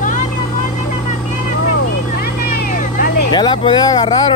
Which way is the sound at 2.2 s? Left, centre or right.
Left.